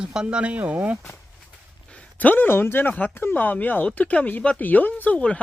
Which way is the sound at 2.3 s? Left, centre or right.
Left.